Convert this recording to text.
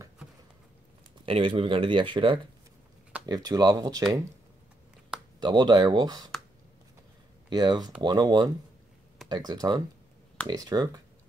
Anyways, moving on to the extra deck. We have 2 Lavalval Chain, double Direwolf. We have 101, Exciton, Maestroke,